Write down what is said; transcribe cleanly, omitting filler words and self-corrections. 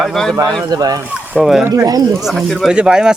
ওই যে ভাই মাছ।